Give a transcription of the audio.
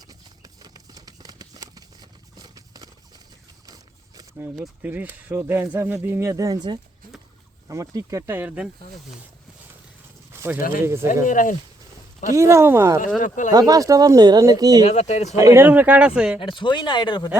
3200 দেন আপনি, দিয়ে মিয়া দেন, আমার টিকিটটা এর দেন, পয়সা পড়ে গেছে। রাখেন। কি রকম আর? হ্যাঁ, পাঁচটা পাম নেই রানে কি? এটার উপরে কার্ড আছে। এটা সই না, এটার উপর।